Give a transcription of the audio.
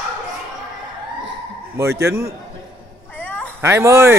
19, 20.